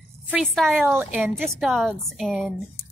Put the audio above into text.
Freestyle, in disc dogs, in